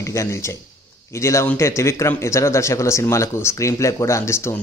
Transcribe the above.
గా నిలిచాయి. ఇదిలా ఉంటే త్రివిక్రమ్ ఇతర దర్శకుల సినిమాలకు స్క్రీన్ ప్లే కూడా అందిస్తూ.